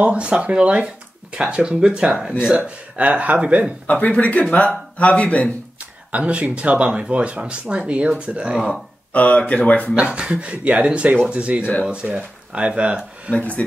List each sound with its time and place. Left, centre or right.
0.0 s speech: right
3.8 s speech: left
5.8 s speech: right
9.1 s speech: left
9.9 s speech: centre
13.3 s speech: left